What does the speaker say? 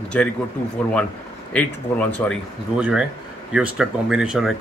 Jericho 241 841 sorry, वो जो है ये उसका कॉम्बिनेशन है।